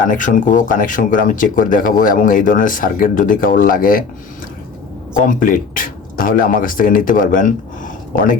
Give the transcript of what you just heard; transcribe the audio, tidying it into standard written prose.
Connection করবো, connection করে আমি চেক করে দেখাবো। এবং এই ধরনের সার্কিট যদি কারোর লাগে কমপ্লিট, তাহলে আমার কাছ থেকে নিতে পারবেন। অনেক।